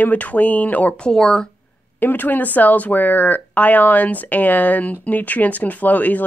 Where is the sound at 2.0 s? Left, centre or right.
Left.